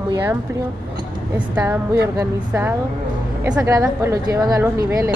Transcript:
Muy amplio, está muy organizado. Esas gradas pues los llevan a los niveles.